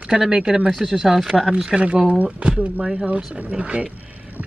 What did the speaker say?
Gonna make it at my sister's house, but I'm just gonna go to my house and make it.